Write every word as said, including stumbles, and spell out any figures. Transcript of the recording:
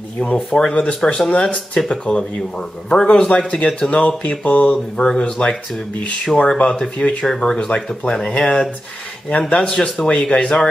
You move forward with this person. That's typical of you, Virgo. Virgos like to get to know people. Virgos like to be sure about the future. Virgos like to plan ahead. And that's just the way you guys are.